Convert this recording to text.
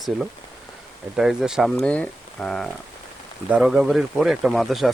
ছিল। এটা এই যে সামনে দারোগাবাড়ির পরে একটা মাদ্রাসা।